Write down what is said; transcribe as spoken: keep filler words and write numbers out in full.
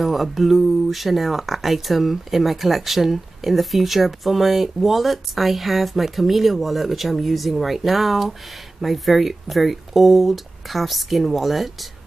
A blue Chanel item in my collection in the future. For my wallets, I have my Camellia wallet, which I'm using right now, my very, very old calfskin wallet.